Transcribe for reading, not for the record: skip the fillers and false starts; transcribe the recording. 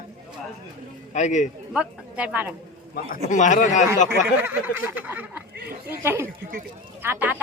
काय गे? बघ तर मारा. मारा काय बाबा. आता. आता.